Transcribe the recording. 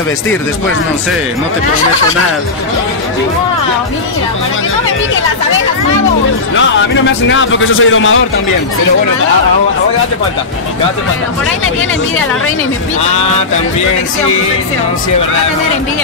Vestir, después no sé, no te prometo nada. Wow, mira, para que no me piquen las abejas, mago. No, a mí no me hacen nada porque yo soy domador también. Pero bueno, ahora te falta. Ya te falta. Bueno, por ahí me tiene envidia la reina y me pica. Ah, también, protección, sí. Protección. No, sí, es verdad. Va a tener envidia.